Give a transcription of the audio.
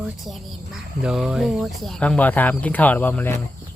เขียนเห็นบ่ โดย หมูเขียน ฟังบ่ถามกินข้าวหรือบ่มื้อแลงนี่